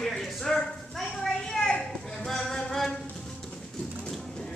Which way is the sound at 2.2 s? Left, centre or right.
Centre.